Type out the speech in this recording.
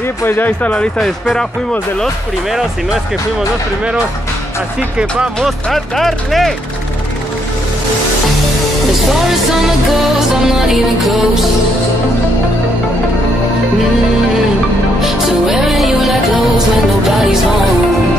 Y pues ya está la lista de espera. Fuimos de los primeros, si no es que fuimos los primeros. Así que vamos a darle. As far as summer goes, I'm not even close. So wearing you like clothes when nobody's home.